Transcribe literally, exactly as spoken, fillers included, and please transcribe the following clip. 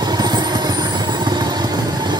(no speech)